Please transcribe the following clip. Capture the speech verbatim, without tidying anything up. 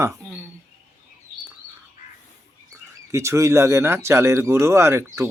কিছুই লাগে না, চালের গুঁড়ো আর একটু।